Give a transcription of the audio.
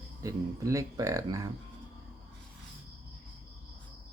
เด่นเป็นเลข8นะครับ